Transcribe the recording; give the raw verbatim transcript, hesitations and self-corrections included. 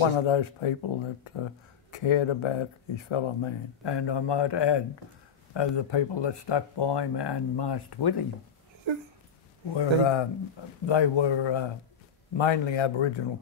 One of those people that uh, cared about his fellow man. And I might add, uh, the people that stuck by him and marched with him were, um, they were uh, mainly Aboriginal.